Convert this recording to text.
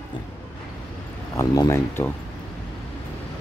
Al momento.